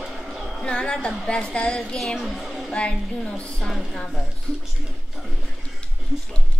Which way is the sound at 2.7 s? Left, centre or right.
Left.